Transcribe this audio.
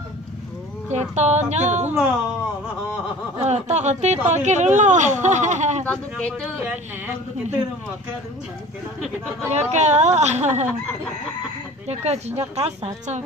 Ces tos nyob, tos qhov twg tos kiag lub loj. Yog kawg, yog kawg tsis nco qab xav txog.